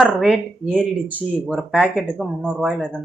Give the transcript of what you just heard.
Rate ஏறிடுச்சு. ஒரு பேக்கெட்டுக்கு 300 ரூவாயில இருந்து.